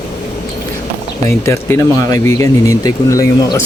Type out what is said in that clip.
9:30 na mga kaibigan, hinihintay ko na lang yung mga